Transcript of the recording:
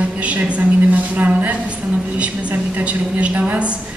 Pierwsze egzaminy maturalne. Postanowiliśmy zawitać również do Was.